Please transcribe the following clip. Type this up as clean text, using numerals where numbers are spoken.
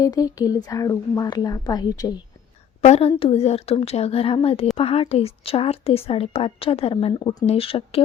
देखील झाडू मारला पाहिजे. परंतु जर तुमच्या घरामध्ये पहाटे 4 ते 5:30च्या दरम्यान उठणे शक्य.